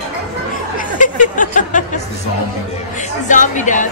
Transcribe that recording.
Zombie dance. Zombie dance.